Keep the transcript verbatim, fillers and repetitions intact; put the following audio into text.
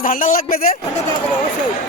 ঠান্ডা লাগবে যে। অবশ্যই।